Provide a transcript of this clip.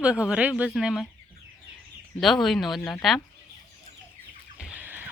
Би говорив би з ними. Довго й нудно, так?